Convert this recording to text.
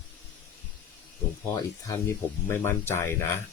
หลวงพ่ออีกท่านนี่ผมไม่มั่นใจนะ